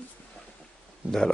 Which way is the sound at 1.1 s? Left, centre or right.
Centre.